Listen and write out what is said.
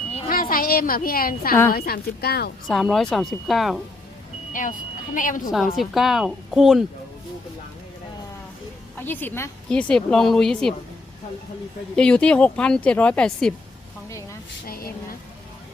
ถ้าไซส์ M อ่ะพี่แอน339 339 L ทำไม L มันถูกกว่า 39 คูณ เอา20ไหม 20 ลองดู20 จะอยู่ที่6,780 ของเด็กนะ ไซส์ M นะ